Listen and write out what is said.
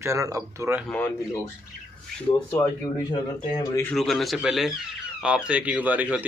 Channel Abdul Rahman vlogs. दोस्तों आज की वीडियो शुरू करते हैं। वीडियो शुरू करने से पहले आपसे एक ही गुजारिश होती।